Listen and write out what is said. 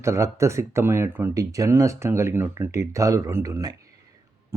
రక్తసిక్తమైనటువంటి జననష్టం కలిగినటువంటి యుద్ధాలు రెండు ఉన్నాయి.